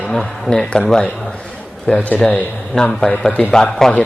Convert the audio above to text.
เนาะ แนะกันไว้ เพื่อจะได้นำไปปฏิบัติ พอเฮ็ด